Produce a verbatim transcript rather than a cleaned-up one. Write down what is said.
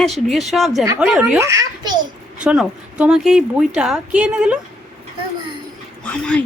হ্যাঁ, রিও সব জানে। ওরিও, রিও, শোনো, তোমাকে এই বইটা কে এনে দিল? মামাই।